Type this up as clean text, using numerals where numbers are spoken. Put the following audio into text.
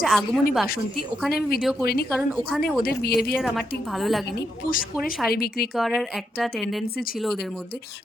আগমনী বাসন্তী, ওখানে আমি ভিডিও করিনি, কারণ ওখানে ওদের বিহেভিয়ার আমার ঠিক ভালো লাগেনি। পুশ করে শাড়ি বিক্রি করার একটা টেন্ডেন্সি ছিল ওদের মধ্যে।